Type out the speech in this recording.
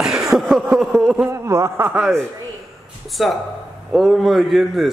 Oh my. What's up? Oh my goodness.